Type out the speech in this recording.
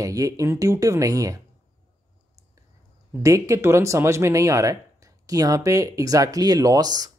ये इंट्यूटिव नहीं है, देख के तुरंत समझ में नहीं आ रहा है कि यहाँ पे एग्जैक्टली ये लॉस।